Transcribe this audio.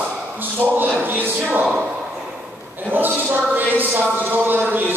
whose total energy is zero. And once you start creating stuff whose total energy is